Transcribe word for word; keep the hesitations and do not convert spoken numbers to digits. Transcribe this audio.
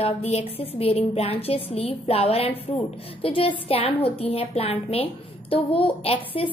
Of the axis bearing branches, leaf, flower and fruit. तो जो stem होती हैं प्लांट में, तो वो एक्सिस।